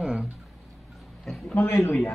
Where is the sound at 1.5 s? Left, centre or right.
Left.